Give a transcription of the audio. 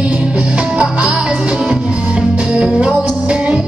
Our eyes meet and they're all the same.